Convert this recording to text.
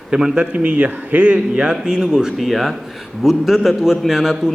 ते म्हणतात की मी या तीन गोष्टी या बुद्ध तत्त्वज्ञानातून.